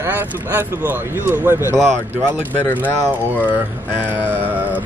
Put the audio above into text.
Ask the blog. You look way better. Blog, do I look better now or?